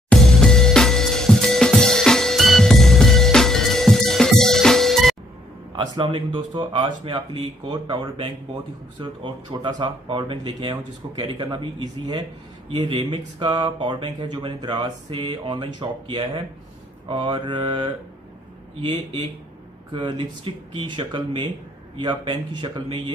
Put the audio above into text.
अस्सलाम वालेकुम दोस्तों, आज मैं आपके लिए एक और पावर बैंक, बहुत ही खूबसूरत और छोटा सा पावर बैंक लेके आया हूँ जिसको कैरी करना भी इजी है। ये रेमिक्स का पावर बैंक है जो मैंने दराज से ऑनलाइन शॉप किया है और ये एक लिपस्टिक की शक्ल में या पेन की शक्ल में ये।